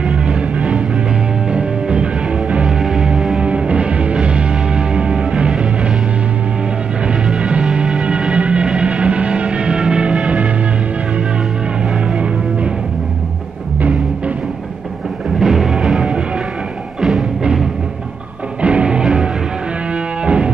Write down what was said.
(no speech)